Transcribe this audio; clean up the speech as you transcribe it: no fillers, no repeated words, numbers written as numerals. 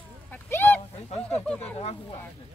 哎，对对对，他忽然。